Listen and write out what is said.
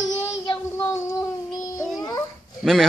Mimi.